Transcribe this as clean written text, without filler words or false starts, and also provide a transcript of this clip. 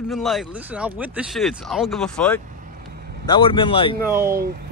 Been like, listen, I'm with the shits. I don't give a fuck. That would have been like, No.